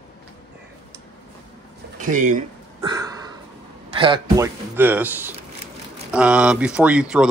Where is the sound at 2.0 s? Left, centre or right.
Right.